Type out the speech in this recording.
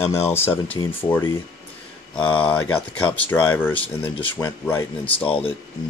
ML1740. I got the Kups drivers and then just went right and installed it.